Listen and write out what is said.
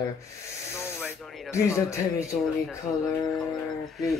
No, I don't need a color. Please don't tell me it's only color. Please.